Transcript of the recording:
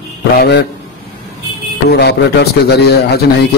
Private tour operators के ज़रिए हज नहीं किया।